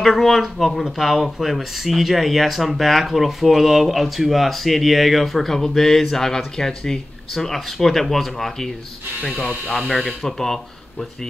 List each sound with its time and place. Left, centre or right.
0.0 s speech: centre
9.7 s speech: centre
9.9 s speech: centre